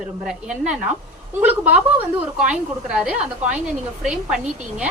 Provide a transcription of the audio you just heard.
விரும்புறேன். என்னன்னா, உங்களுக்கு பாபா வந்து ஒரு காயின் கொடுக்குறாரு. அந்த காயினை நீங்க ஃப்ரேம் பண்ணிட்டீங்க.